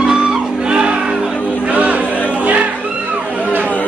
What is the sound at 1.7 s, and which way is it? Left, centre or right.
Music, right.